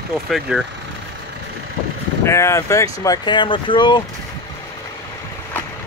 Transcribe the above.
Go figure. And thanks to my camera crew.